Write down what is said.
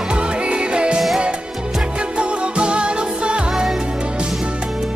Baby, checking for the vital signs.